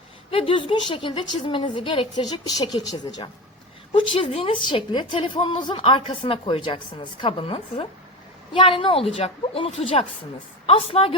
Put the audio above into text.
Ve düzgün şekilde çizmenizi gerektirecek bir şekil çizeceğim. Bu çizdiğiniz şekli telefonunuzun arkasına koyacaksınız kabınızı. Yani ne olacak bu? Unutacaksınız. Asla.